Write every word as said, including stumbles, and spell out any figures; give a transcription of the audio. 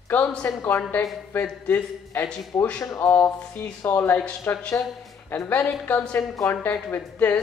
comes in contact with this edgy portion of seesaw like structure, and when it comes in contact with this,